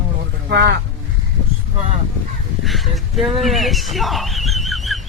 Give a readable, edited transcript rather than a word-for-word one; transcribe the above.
Pushpa Pushpa.